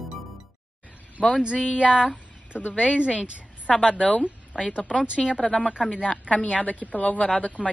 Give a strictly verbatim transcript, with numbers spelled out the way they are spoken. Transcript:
Bom dia! Tudo bem, gente? Sabadão. Aí tô prontinha para dar uma caminhada aqui pela Alvorada com